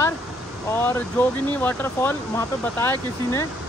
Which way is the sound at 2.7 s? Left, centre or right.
Centre.